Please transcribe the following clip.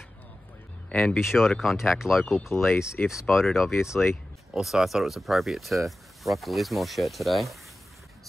And be sure to contact local police if spotted, obviously. Also, I thought it was appropriate to rock the Lismore shirt today.